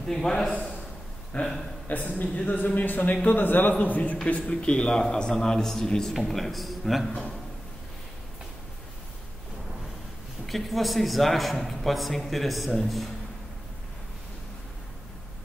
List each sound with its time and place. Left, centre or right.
0.0 s a man's voice: centre
1.3 s speech: left
1.9 s speech: left
4.3 s a man's voice: left; by 7.1 s centre
7.1 s a man's voice: left
10.4 s a man's voice: centre